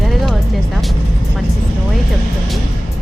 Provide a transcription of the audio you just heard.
దగ్గరగా వచ్చేసాం. మనకి స్నోయే చెప్తుంది.